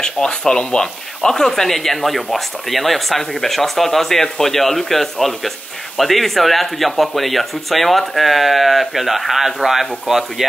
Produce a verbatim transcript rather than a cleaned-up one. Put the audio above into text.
Asztalom van. Akarok venni egy ilyen nagyobb asztalt, egy ilyen nagyobb számítógépes asztalt azért, hogy a Lucas, a Lucas, a Davis elől el tudjam pakolni ugye a cuccaimat, e, például a hard drive-okat, ugye.